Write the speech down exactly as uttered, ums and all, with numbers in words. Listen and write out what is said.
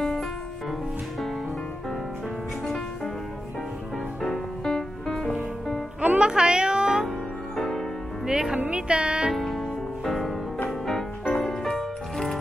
엄마 가요. 네, 갑니다.